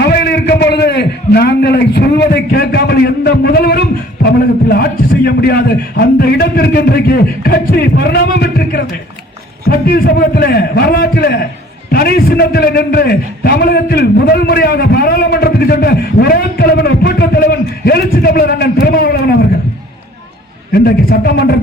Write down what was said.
அவையில் இருக்கும் பொழுது நாங்களை சொல்வதை கேட்காமல் எந்த முதல்வரும் தமிழகத்தில் ஆட்சி செய்ய முடியாது. அந்த இடத்திற்கு இன்றைக்கு கட்சி பரிணாமம் பெற்றிருக்கிறது. பட்டியல் சமூகத்தில் வரலாற்றில் தனி சின்னத்தில் நின்று தமிழகத்தில் முதல் முறையாக பாராளுமன்றத்துக்கு சென்ற ஒரே தலைவன், ஒப்பற்ற தலைவன் எழுச்சி தமிழர் அண்ணன் திருமாவளவன் அவர்கள். இன்றைக்கு சட்டமன்ற.